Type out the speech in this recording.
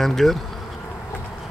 Good.